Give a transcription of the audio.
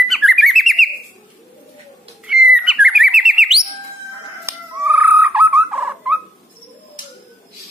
(no speech)